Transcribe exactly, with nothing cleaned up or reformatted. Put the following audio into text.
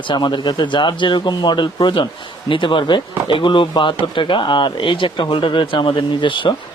আছে আমাদের কাছে, যার যেরকম মডেল প্রয়োজন নিতে পারবে। এগুলো বাহাত্তর টাকা। আর এই যে একটা হোল্ডার রয়েছে আমাদের নিজস্ব।